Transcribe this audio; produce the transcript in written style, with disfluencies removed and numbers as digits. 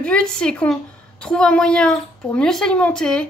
Le but, c'est qu'on trouve un moyen pour mieux s'alimenter.